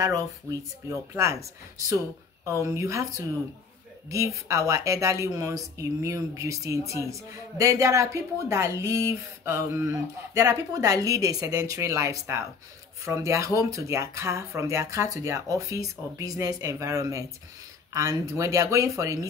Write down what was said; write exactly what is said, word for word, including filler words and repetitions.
Off with your plans. So um you have to give our elderly ones immune boosting teas. Then there are people that live um there are people that lead a sedentary lifestyle, from their home to their car, from their car to their office or business environment. And when they are going for a meeting.